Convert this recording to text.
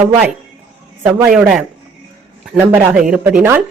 செவ்வாயோட நம்பராக இருப்பதினால்.